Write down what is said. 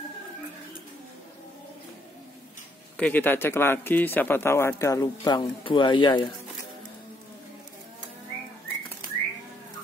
Oke, kita cek lagi, siapa tahu ada lubang buaya ya.